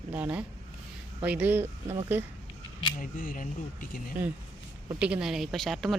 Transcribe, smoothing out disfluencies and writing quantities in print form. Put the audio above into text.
ഇതാണ്. അപ്പോൾ ഇത് നമുക്ക് ഇത് രണ്ടും ഒട്ടിക്കുന്നേ. ഒട്ടിക്കുന്നതിന് ഇപ്പോൾ ഷർട്ട്.